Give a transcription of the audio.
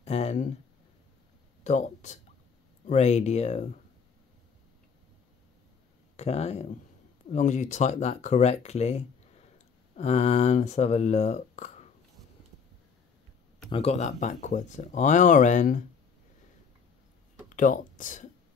IRN dot radio. Okay, as long as you type that correctly. And let's have a look. I got that backwards. IRN dot.